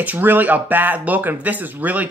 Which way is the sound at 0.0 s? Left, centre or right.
Right.